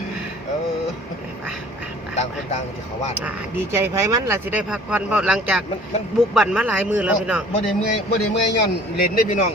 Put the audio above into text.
เออ ต่างคนต่างที่เขาว่า ดีใจไผมันล่ะสิได้พักผ่อนเพราะหลังจาก มัน บุกบั่นมาหลายมื้อแล้วพี่น้อง บ่ได้เมื่อยบ่ได้เมื่อยย้อนเล่นได้พี่น้อง